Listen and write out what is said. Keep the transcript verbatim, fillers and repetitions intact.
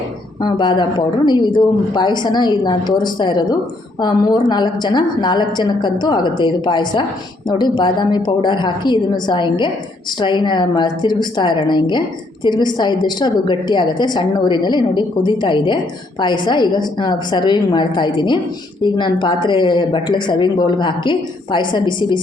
ಬಾದಾಮ್ powder. ನೀವು ಇದು ಪಾಯಸನ ಈಗ ನಾನು ತೋರಿಸ್ತಾ ಇರೋದು ಮೂರು ನಾಲ್ಕು ಜನ, ನಾಲ್ಕು ಜನಕ್ಕಂತೂ ಆಗುತ್ತೆ ಇದು ಪಾಯಸ. ನೋಡಿ, ಬಾದಾಮಿ ಪೌಡರ್ ಹಾಕಿ ಇದನ್ನು ಸಹ ಹಿಂಗೆ ಸ್ಟ್ರೈನ್ ಮ ತಿರುಗಿಸ್ತಾ ಇರೋಣ. ಹಿಂಗೆ ತಿರುಗಿಸ್ತಾ ಇದ್ದಷ್ಟು ಅದು ಗಟ್ಟಿ ಆಗುತ್ತೆ. ಸಣ್ಣ ಊರಿನಲ್ಲಿ ನೋಡಿ ಕುದೀತಾ ಇದೆ ಪಾಯಸ. ಈಗ ಸರ್ವಿಂಗ್ ಮಾಡ್ತಾಯಿದ್ದೀನಿ. ಈಗ ನಾನು ಪಾತ್ರೆ ಬಟ್ಲಿಗೆ ಸರ್ವಿಂಗ್ ಬೌಲ್ಗೆ ಹಾಕಿ ಪಾಯಸ ಬಿಸಿ ಬಿಸಿ.